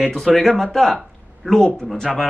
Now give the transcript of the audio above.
それがまたロープの蛇腹。